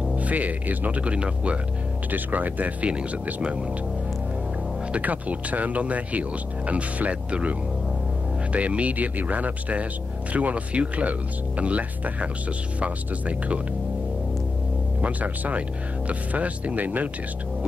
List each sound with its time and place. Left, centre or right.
0.1 s speech: right
1.0 s speech: right
2.0 s speech: right
4.9 s speech: right
15.0 s speech: right